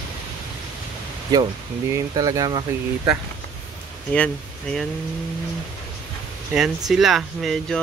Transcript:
Yun, hindi rin talaga makikita. Ayan, ayan. Ayan sila. Medyo